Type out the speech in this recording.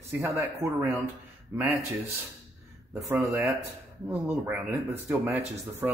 See how that quarter round matches the front of that? A little round in it, but it still matches the front.